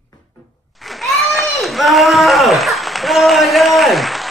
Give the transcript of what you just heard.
Hey! Oh! Oh my God!